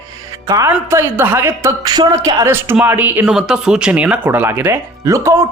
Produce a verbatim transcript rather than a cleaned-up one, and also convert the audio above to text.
ಕಾಣ್ತಾ ಇದ್ದ ಹಾಗೆ ತಕ್ಷಣಕ್ಕೆ ಅರೆಸ್ಟ್ ಮಾಡಿ ಎನ್ನುವಂತ ಸೂಚನೆಯನ್ನ ಕೊಡಲಾಗಿದೆ. ಲುಕೌಟ್.